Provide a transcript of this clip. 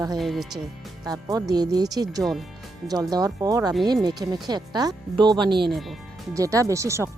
হয়ে গেছে। তারপর দিয়ে দিয়েছি জল। জল দেওয়ার পর আমি মেখে মেখে একটা ডো বানিয়ে নেব, যেটা বেশি শক্ত।